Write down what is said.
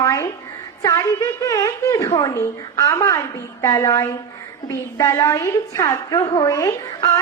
চারিদিকে একই ধ্বনি, আমার বিদ্যালয়। বিদ্যালয়ের ছাত্র হয়ে।